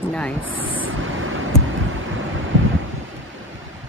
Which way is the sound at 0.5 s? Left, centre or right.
Right.